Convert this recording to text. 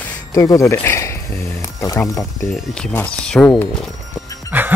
ということで、頑張っていきましょう。